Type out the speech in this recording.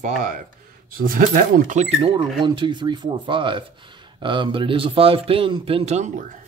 5. So that one clicked in order, 1, 2, 3, 4, 5. But it is a 5-pin pin tumbler.